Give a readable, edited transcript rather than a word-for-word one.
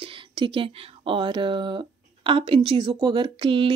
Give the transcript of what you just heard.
ठीक है। और आप इन चीज़ों को अगर